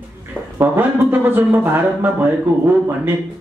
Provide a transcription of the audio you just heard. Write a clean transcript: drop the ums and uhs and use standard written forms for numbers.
भगवान बुद्धको जन्म भारतमा भएको हो भन्ने।